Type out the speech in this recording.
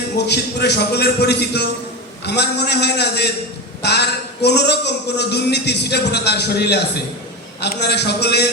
মুকসুদপুরে সকলের পরিচিত। আমার মনে হয় না যে তার কোনো রকম কোনো দুর্নীতির ছিটেফোঁটা তার শরীরে আছে। আপনারা সকলে।